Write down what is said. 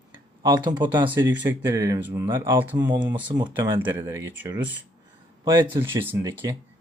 Altın potansiyeli yüksek derelerimiz bunlar. Altın olması muhtemel derelere geçiyoruz. Bayat ilçesindeki